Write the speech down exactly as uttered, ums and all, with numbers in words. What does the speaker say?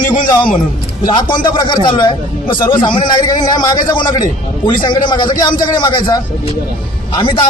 निघून जावा म्हणून. म्हणजे हा कोणता प्रकार चालू आहे? मग सर्वसामान्य नागरिकांनी न्याय मागायचा कोणाकडे? पोलिसांकडे मागायचा की आमच्याकडे मागायचा? आम्ही तर.